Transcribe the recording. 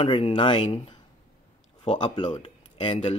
209 for upload, and the